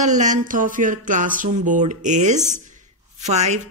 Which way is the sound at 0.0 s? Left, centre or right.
Centre.